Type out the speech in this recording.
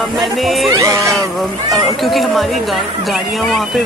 मैंने क्योंकि हमारी गाड़ियाँ वहाँ पे।